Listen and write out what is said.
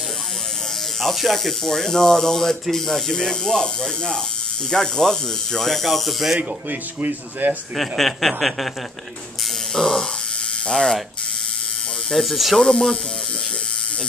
I'll check it for you. No, don't let T mess Give me a glove right now. You got gloves in this joint. Check out the bagel. Please squeeze his ass together. All right. That's it. Show the monkeys and shit. And